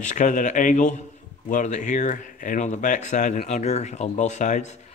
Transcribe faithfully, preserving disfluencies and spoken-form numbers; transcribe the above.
Just cut it at an angle, welded it here and on the back side and under on both sides.